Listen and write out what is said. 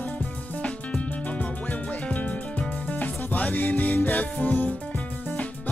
Mama wewe. Safari ni ndefu.